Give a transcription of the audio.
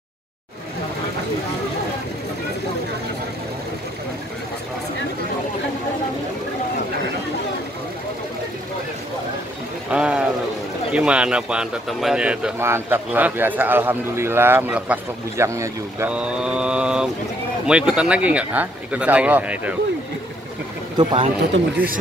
Halo. Gimana Pak Anto temannya itu? Mantap, luar biasa. Alhamdulillah melepas bujangnya juga. Oh, mau ikutan lagi nggak? Hah? Ikutan lagi. Nah, itu. Itu Pak Anto tuh mau.